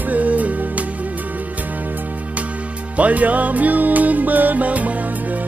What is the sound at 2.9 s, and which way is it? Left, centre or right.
Music, right.